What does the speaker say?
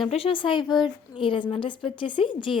To show Sai food. ఈరోజు మన recipe వచ్చేసి.